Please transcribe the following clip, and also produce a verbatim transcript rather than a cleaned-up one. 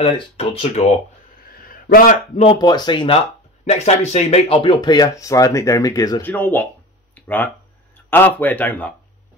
And then it's good to go. Right, no point seeing that. Next time you see me, I'll be up here sliding it down my gizzard. Do you know what? Right, halfway down that,